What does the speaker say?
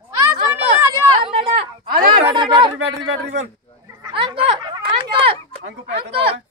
अरे battery battery battery battery बल। अंको अंको अंको पैदल।